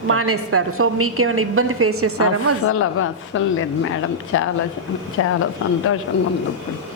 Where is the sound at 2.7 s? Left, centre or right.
Left.